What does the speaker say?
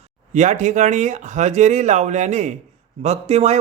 या ठिकाणी हजेरी लावल्याने भक्तिमय.